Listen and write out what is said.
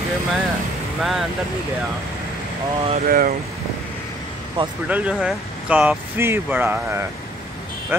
मैं अंदर नहीं गया। और हॉस्पिटल जो है काफ़ी बड़ा है।